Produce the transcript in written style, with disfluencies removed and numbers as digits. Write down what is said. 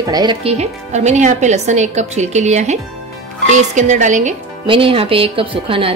कढ़ाई रखी है और मैंने यहाँ पे लहसुन 1 कप छील के लिया है, ये इसके अंदर डालेंगे। मैंने यहाँ पे 1 कप सूखा नारियल।